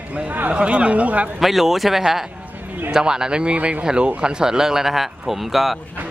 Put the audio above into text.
ไม่รู้ครับ ไม่รู้ใช่ไหมฮะ จังหวะนั้นไม่มีใครรู้คอนเสิร์ตเลิกแล้วนะฮะ ผมก็